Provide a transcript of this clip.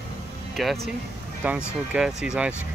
Gertie? Dinosaur Gertie's ice cream.